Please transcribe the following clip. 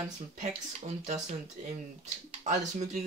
Ganzen Packs und das sind eben alles mögliche.